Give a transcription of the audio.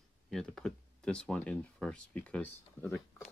You have to put this one in first because of the